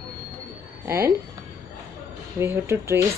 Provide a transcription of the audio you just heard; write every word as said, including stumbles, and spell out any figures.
And we have to trace.